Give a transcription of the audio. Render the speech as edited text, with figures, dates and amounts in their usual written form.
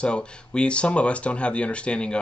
So some of us don't have the understanding.